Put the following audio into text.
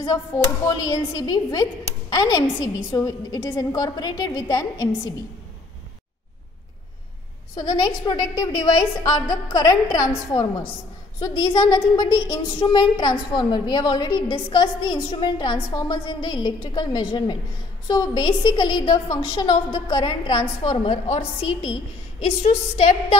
Is a 4-pole ELCB with an MCB. So it is incorporated with an MCB. So the next protective device are the current transformers. So these are nothing but the instrument transformer. We have already discussed the instrument transformers in the electrical measurement. So basically the function of the current transformer or CT is to step down